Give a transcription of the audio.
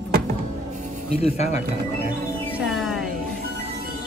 นี่คือสร้างหลักฐานแล้วนะ ใช่